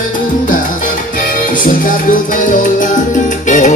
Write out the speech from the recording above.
Segura y suelta tu pelo largo.